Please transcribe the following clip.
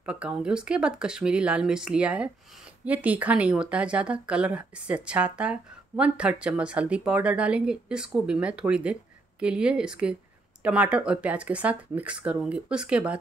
पकाऊंगी। उसके बाद कश्मीरी लाल मिर्च लिया है, ये तीखा नहीं होता है ज़्यादा, कलर इससे अच्छा आता है। 1/3 चम्मच हल्दी पाउडर डालेंगे। इसको भी मैं थोड़ी देर के लिए इसके टमाटर और प्याज के साथ मिक्स करूँगी। उसके बाद